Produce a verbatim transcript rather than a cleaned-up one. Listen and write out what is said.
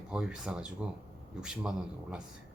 법이 비싸가지고 육십만 원도 올랐어요.